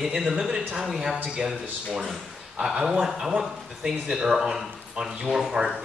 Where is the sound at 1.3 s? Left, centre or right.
Right.